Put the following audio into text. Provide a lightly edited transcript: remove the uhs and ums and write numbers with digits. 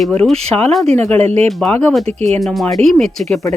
ಇವರು ಶಾಲಾ ದಿನಗಳಲ್ಲೇ ಭಾಗವತಿಕೆಯನ್ನು ಮಾಡಿ ಮೆಚ್ಚುಗೆ ಪಡೆದರು.